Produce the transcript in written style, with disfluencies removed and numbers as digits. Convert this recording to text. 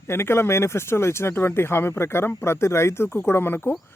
ఎన్నికల మేనిఫెస్టోలో ఇచ్చినటువంటి హామీ ప్రకారం ప్రతి రైతుకు కూడా మనకు